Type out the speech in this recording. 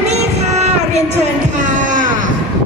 มี่ค่ะ เรียนเชิญค่ะ